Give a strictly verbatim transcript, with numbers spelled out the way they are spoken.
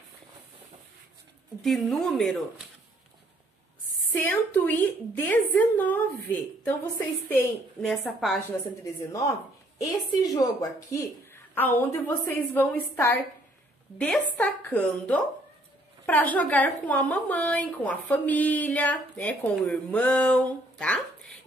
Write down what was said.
De número cento e dezenove. Então, vocês têm nessa página cento e dezenove esse jogo aqui, aonde vocês vão estar destacando pra jogar com a mamãe, com a família, né, com o irmão, tá?